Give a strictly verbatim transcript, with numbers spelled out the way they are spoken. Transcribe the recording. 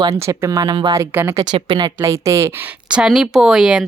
అని చెప్పి మనం వారికి గనక చెప్పినట్లయితే చనిపోయే.